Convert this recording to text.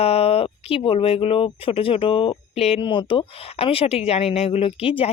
কি বলবো, এগুলো ছোট ছোট প্লেন মতো, আমি সঠিক জানি না এগুলো কি। যাই।